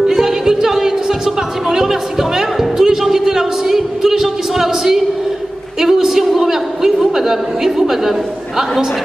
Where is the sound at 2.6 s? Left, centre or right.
Centre.